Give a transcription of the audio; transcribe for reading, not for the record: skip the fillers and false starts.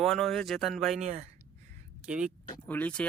જોવાનો છે ચેતનભાઈની કેવી ઓલી છે.